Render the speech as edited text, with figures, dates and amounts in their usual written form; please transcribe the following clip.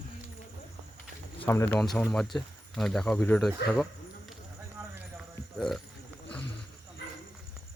সামনে ডন সাউন্ড বাজছে, দেখাও, ভিডিওটা দেখতে থাকো।